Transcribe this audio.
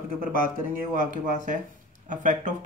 के ऊपर बात करेंगे वो आपके पास है अफेक्ट ऑफ।